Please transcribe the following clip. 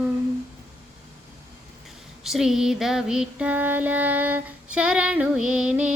ಶ್ರೀದ ವಿಠಲ ಶರಣು ಏನೇ.